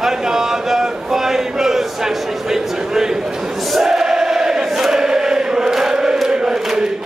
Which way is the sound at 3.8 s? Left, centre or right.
Centre.